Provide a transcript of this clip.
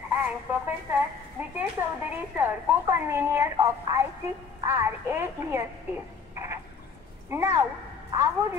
And Professor Vijay Chaudhary sir, co-convener of ICRAEST. Now, I would